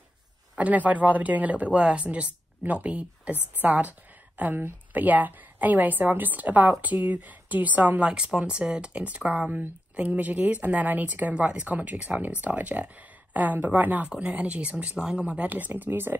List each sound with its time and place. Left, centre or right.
0.6 s speech: right
8.1 s speech: centre; by 14.0 s right
14.0 s speech: right